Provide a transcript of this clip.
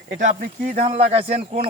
এটা আপনি কি ধান লাগাইছেন, কোন?